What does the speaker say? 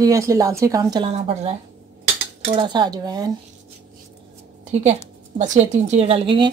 इसलिए लाल से काम चलाना पड़ रहा है। थोड़ा सा अजवाइन, ठीक है, बस ये तीन चीज़ें डल गई हैं।